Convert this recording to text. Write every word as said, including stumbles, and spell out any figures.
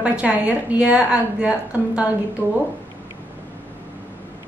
Cair, dia agak kental gitu.